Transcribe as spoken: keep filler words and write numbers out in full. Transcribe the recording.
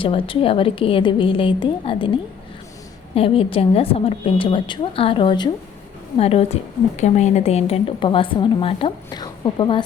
ఎవరికి ఏది వీలైతే అదిని నైవేద్యంగా సమర్పించవచ్చు. ఆ రోజు మరో ముఖ్యమైనది ఏంటంటే ఉపవాసం అన్నమాట. ఉపవాసం.